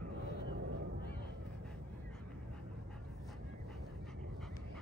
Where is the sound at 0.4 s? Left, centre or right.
Right.